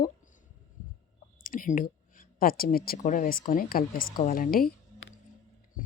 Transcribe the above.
2 పచ్చిమిర్చి కూడా వేసుకొని కలిపేసుకోవాలండి.